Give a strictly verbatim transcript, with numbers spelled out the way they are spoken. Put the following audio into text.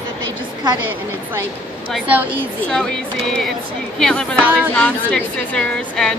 That they just cut it and it's like, Like so easy. So easy. It's, you can't live without So these non-stick easy. scissors, and